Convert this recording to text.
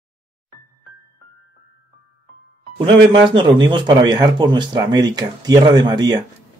Una vez más nos reunimos para viajar por nuestra América, tierra de María.